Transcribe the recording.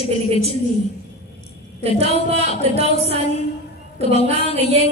Kane ka jylli. Ka daw bah, ka daw san, kaba nga nga ïeng.